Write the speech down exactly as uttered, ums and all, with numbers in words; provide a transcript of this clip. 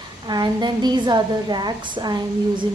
And then these are the racks I am using.